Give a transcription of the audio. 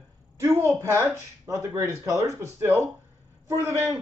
Dual patch, not the greatest colors, but still, for the